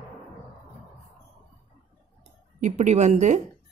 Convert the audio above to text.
இப்படி வந்து.